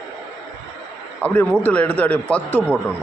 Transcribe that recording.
அப்படியே மூட்டில் எடுத்து அப்படியே 10 போட்டுடணும்.